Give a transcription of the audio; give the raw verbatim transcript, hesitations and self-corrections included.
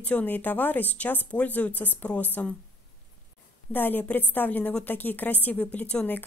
Плетеные товары сейчас пользуются спросом. Далее представлены вот такие красивые плетеные.